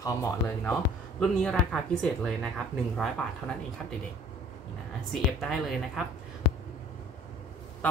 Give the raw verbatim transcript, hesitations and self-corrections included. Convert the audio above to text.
พอเหมาะเลยเนาะรุ่นนี้ราคาพิเศษเลยนะครับหนึ่งร้อยบาทเท่านั้นเองครับเด็กๆนะ ซี เอฟ ได้เลยนะครับ